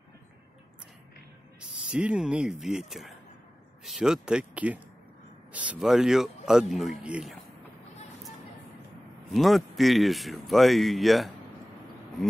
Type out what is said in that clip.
Сильный ветер все-таки свалил одну ель. Но переживаю я.